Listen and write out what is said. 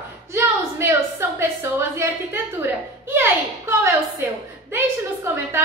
Já os meus são pessoas e arquitetura. E aí, qual é o seu? Deixe nos comentários.